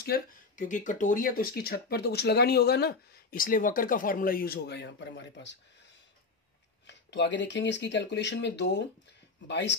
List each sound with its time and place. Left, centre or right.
0.0 s speech: left
6.9 s speech: left